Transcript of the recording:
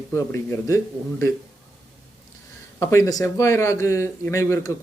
அப்படிங்கிறது உண்டு. அப்போ இந்த செவ்வாய் ராகு இணைவு இருக்க.